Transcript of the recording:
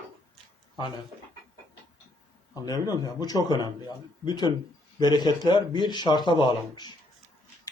Hani anlayabiliyor musun? Yani bu çok önemli yani. Bütün bereketler bir şarta bağlanmış.